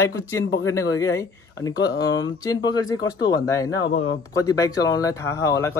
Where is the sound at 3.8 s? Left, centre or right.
Left.